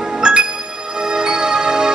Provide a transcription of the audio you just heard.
(no speech)